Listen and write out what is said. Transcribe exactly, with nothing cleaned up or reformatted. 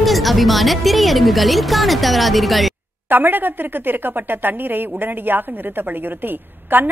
உங்கள் அபிமான திரையரங்குகளில் காணத் தவறாதீர்கள். தமிழகத்திற்கு திறக்கப்பட்ட தண்ணீரை உடனடியாக நிறுத்த வலியுறுத்தி.